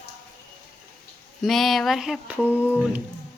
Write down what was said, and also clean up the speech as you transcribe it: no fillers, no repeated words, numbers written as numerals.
મેં વરહે ફૂલ.